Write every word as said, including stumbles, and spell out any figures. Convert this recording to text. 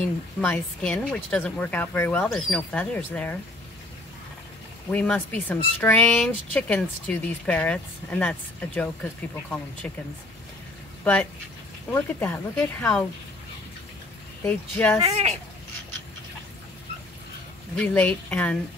My skin, which doesn't work out very well. There's no feathers there. We must be some strange chickens to these parrots. And that's a joke because people call them chickens. But look at that. Look at how they just relate and